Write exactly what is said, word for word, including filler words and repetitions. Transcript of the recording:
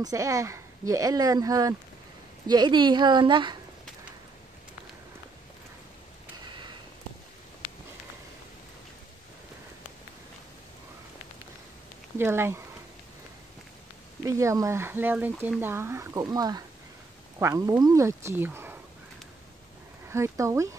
Sẽ dễ lên hơn, dễ đi hơn đó. Giờ này bây giờ mà leo lên trên đó cũng khoảng bốn giờ chiều, hơi tối.